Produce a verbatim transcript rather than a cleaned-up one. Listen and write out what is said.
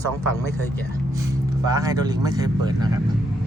สองฝั่งไม่เคยแกะ ฝาไฮดรอลิกไม่เคยเปิดนะครับ